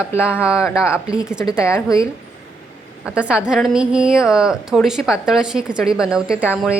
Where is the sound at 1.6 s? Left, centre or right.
Centre.